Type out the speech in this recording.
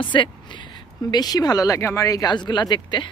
আছে, বেশি ভালো লাগে আমার এই গাছগুলা দেখতে।